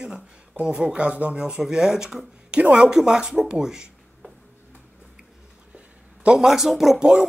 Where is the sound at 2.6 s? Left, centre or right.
Right.